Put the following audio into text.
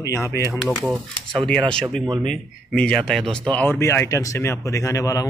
यहाँ पे हम लोग को सऊदी अरब शॉपिंग मॉल में मिल जाता है दोस्तों। और भी आइटम्स है मैं आपको दिखाने वाला हूँ।